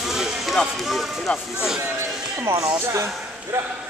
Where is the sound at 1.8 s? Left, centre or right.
Right.